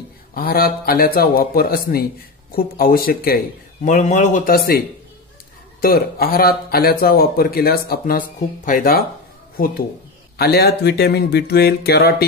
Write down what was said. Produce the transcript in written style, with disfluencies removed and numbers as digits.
आहारात आल्याचा वापर असणे खूप आवश्यक आहे. मळमळ होत असेल तर आहारात आल्याचा वापर केल्यास आपणास खूप फायदा होतो. आल्यात vitamin B12, keratin.